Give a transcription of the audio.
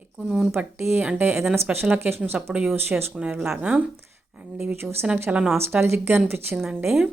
ఎక్కువ నూనె పట్టి, అంటే ఏదైనా స్పెషల్ అకేషన్స్ అప్పుడు యూస్ చేసుకునేలాగా. అండ్ ఇవి చూస్తే నాకు చాలా నాస్టాలజిక్గా అనిపించిందండి.